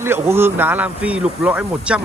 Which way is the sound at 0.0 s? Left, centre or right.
Centre.